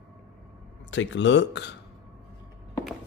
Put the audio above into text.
Take a look.